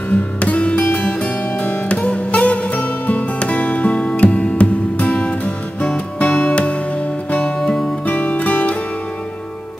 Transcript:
(no speech)